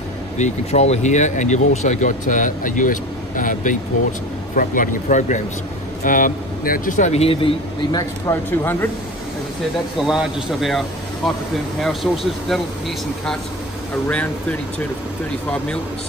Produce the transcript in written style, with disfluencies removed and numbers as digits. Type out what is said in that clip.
The controller here, and you've also got a USB port for uploading your programs. Now just over here, the Max Pro 200, as I said, that's the largest of our Hypertherm power sources. That'll pierce and cut around 32 to 35 mil.